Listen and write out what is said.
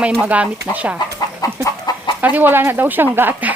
May magamit na siya. Kasi wala na daw siyang gatas.